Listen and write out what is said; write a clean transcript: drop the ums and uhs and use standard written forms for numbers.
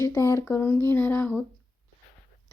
तयार करून घेणार आहोत.